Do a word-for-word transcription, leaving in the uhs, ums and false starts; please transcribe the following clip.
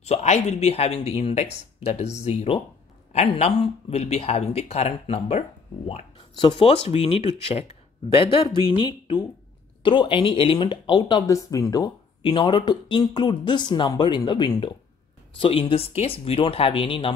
So I will be having the index, that is zero, and num will be having the current number one. So first we need to check whether we need to throw any element out of this window in order to include this number in the window. So in this case, we don't have any number.